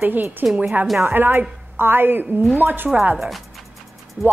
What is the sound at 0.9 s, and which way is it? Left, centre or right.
A woman's voice, right.